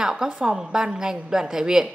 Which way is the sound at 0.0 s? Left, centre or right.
Centre.